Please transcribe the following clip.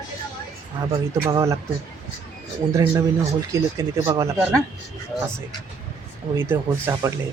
हा बघ, इथं बघावं लागतं, उंदरांनी नवीन होल केलेत का नाही ते बघावं लागतं. असं आहे. बघ, इथं होल सापडले.